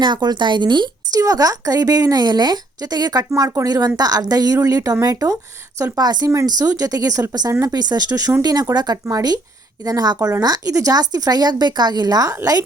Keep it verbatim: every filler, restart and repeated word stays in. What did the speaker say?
ಹಾಕೊಳ್ತಾ ಇದ್ದೀನಿ. ಇವಾಗ ಕರಿಬೇವಿನ ಎಲೆ ಜೊತೆಗೆ ಕಟ್ ಮಾಡ್ಕೊಂಡಿರುವಂಥ ಅರ್ಧ ಈರುಳ್ಳಿ, ಟೊಮೆಟೊ, ಸ್ವಲ್ಪ ಹಸಿಮೆಣಸು, ಜೊತೆಗೆ ಸ್ವಲ್ಪ ಸಣ್ಣ ಪೀಸಷ್ಟು ಶುಂಠಿನ ಕೂಡ ಕಟ್ ಮಾಡಿ ಇದನ್ನು ಹಾಕೊಳ್ಳೋಣ. ಇದು ಜಾಸ್ತಿ ಫ್ರೈ ಆಗಬೇಕಾಗಿಲ್ಲ, ಲೈಟ್.